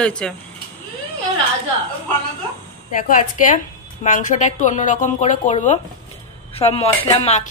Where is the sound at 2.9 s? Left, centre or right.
Left.